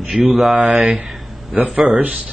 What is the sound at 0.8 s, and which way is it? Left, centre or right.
Speech, right.